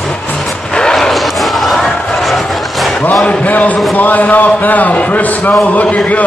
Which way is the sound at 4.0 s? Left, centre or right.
Left.